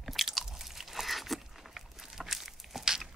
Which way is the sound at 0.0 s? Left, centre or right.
Centre.